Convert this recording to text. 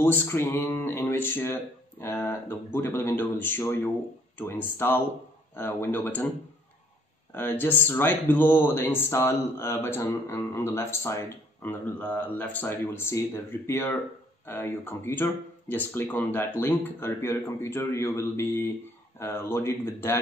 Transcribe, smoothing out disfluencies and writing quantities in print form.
Screen in which the bootable window will show you to install window button. Just right below the install button on the left side, you will see the repair your computer. Just click on that link, repair your computer. You will be loaded with that.